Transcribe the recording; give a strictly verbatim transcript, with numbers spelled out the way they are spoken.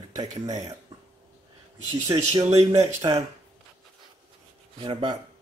To take a nap. She said she'll leave next time in about